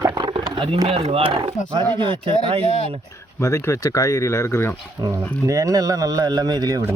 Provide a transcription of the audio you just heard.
அருமையாக இருக்கு வாடை. வதக்கி வச்ச காய்கறிங்கண்ணா. வதக்கி வச்ச காய்கறியில் இருக்கிறோம். இந்த எண்ணெய் எல்லாம் நல்லா எல்லாமே இதுலேயே விடுங்க.